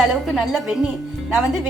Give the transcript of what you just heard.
அளவுக்கு நல்ல வெந்நீர் நான் வந்து.